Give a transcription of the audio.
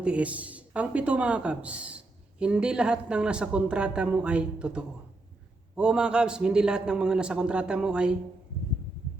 Tiis. Ang pito, mga Kabs, hindi lahat ng nasa kontrata mo ay totoo. Oo, mga Kabs, hindi lahat ng mga nasa kontrata mo ay